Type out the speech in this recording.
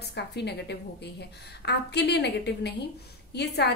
काफी नेगेटिव हो गई है। आपके लिए नेगेटिव नहीं, ये सारी।